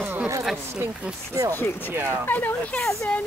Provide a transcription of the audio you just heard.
A little stinker still. Yeah. I don't have any.